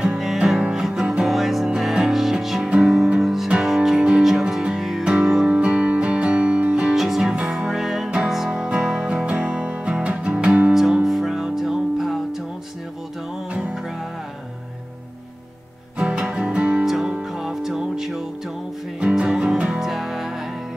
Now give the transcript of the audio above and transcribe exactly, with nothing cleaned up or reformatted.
And the poison that you choose can't catch up to you. Just your friends. Don't frown, don't pout, don't snivel, don't cry. Don't cough, don't choke, don't faint, don't die.